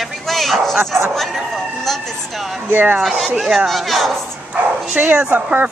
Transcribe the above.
Every way. She's just wonderful. Love this dog. Yeah, she is. She is a perfect.